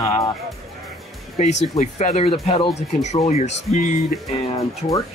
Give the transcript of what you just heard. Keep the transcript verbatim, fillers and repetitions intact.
Uh, basically feather the pedal to control your speed and torque.